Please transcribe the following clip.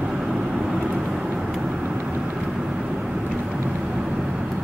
(no speech)